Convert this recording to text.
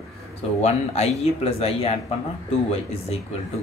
So 1 i plus I add பண்ணால் 2i is equal to.